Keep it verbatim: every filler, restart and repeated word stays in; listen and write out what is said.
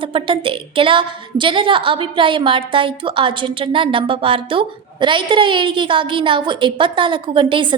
ಸಂಬಂಧಪಟ್ಟಂತೆ ಕೆಲ ಜನರ ಅಭಿಪ್ರಾಯ ಮಾಡ್ತಾ ಇದ್ದು, ಆ ಜನರನ್ನ ನಂಬಬಾರದು. ರೈತರ ಏಳಿಗೆಗಾಗಿ ನಾವು ಇಪ್ಪತ್ನಾಲ್ಕು ಗಂಟೆ.